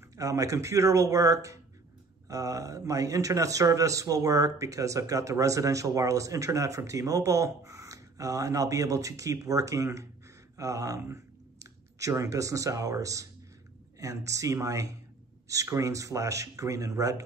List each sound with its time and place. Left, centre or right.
0.1 s speech: right